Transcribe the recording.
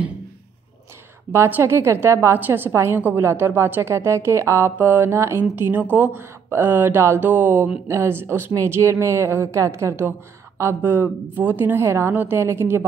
बादशाह क्या करता है, बादशाह सिपाहियों को बुलाता है और बादशाह कहता है कि आप ना इन तीनों को डाल दो उसमें, जेल में कैद कर दो। अब वो तीनों हैरान होते हैं, लेकिन ये।